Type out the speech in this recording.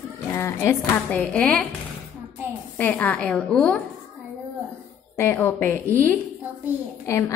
Ya, SATE PALU TOPI Topi.